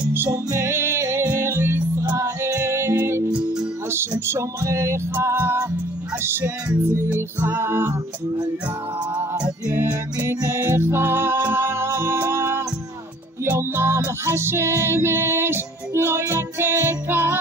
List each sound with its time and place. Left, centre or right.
0.3 s music: right
4.3 s music: right
9.8 s music: right